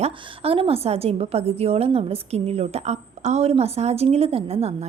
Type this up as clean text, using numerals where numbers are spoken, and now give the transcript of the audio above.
അങ്ങനെ മസാജ് ചെയ്യുമ്പോൾ പകുതിയോളം നമ്മുടെ സ്കിന്നിലോട്ട് ആ ഒരു മസാജിങ്ങിൽ തന്നെ നന്നായി.